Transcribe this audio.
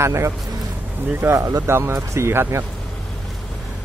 านนะครับ นี่ก็รถดำครับ4 คันครับ